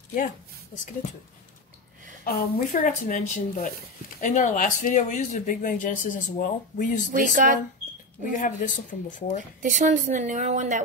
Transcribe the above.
Yeah, let's get into it. We forgot to mention, but in our last video, we used the Big Bang Genesis as well. We used this one. We have this one from before. This one's the newer one that